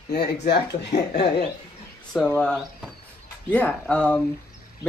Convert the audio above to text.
Yeah, exactly. Yeah. So, yeah.